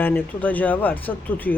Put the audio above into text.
Yani tutacağı varsa tutuyor.